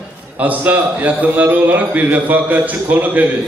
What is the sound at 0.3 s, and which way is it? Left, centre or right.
A man's voice, centre.